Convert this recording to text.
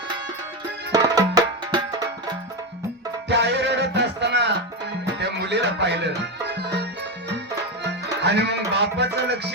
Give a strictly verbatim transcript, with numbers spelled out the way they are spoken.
त्या आई रडत असताना त्या मुलीला पाहिलं आणि मग बापाचं लक्ष.